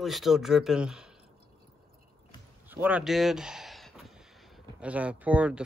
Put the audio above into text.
It's still dripping. So what I did is I poured the